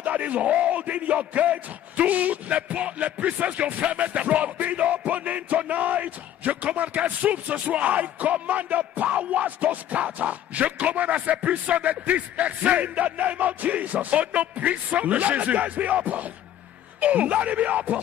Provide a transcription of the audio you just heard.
That is holding your gate Toutes les portes, les puissances qui ont fermé tes portes. from Being opening tonight, Je commande qu'elles s'ouvrent ce soir. I command the powers to scatter. Je commande à ces puissances d'être dispersées. In the name of Jesus. Au nom puissant de Jésus. Let the gates be open. Let it be open.